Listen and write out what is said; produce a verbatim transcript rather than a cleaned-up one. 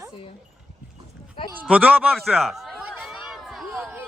Сподобався?